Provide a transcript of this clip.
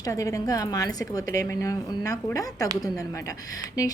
అదేవిధంగా మానసిక ఒత్తిడి ఏమైనా ఉన్నా కూడా తగ్గుతుందనమాట. నెక్స్ట్.